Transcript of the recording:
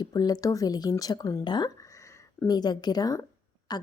పుల్లతో వెలిగించకుండా మీ దగ్గర.